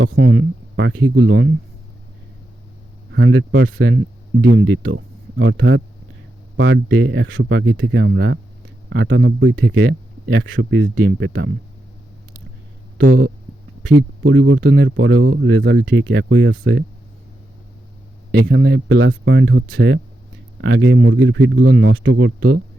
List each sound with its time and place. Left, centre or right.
0.2 s speech: right
3.1 s speech: right
13.1 s speech: right
18.3 s speech: right